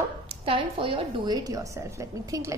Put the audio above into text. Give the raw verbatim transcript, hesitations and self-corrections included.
Time for your do it yourself. Let me think. Let